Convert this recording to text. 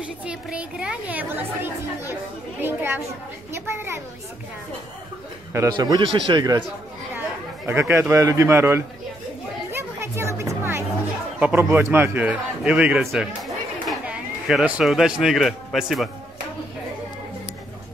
Жители проиграли, а я была среди них, проигравших. Мне понравилась игра. Хорошо, будешь еще играть? Да. А какая твоя любимая роль? Я бы хотела быть мафией. Попробовать мафию и выиграть всех. Да. Хорошо, удачной игры. Спасибо.